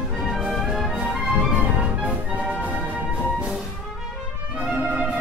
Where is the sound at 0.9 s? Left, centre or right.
Centre.